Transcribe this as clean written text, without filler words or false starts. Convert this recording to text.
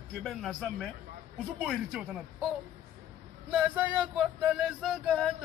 Keben naza, mais ozoboya Héritier Watanabe. Oh, naza ya kwa nalesaka.